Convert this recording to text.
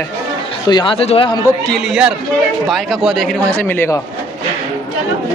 तो यहाँ से जो है हमको क्लियर बाएं का कुआं देखने को ऐसे मिलेगा।